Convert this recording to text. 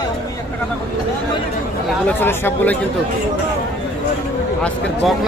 এগুলো ছিল সবগুলো কিন্তু আজকের বকনা।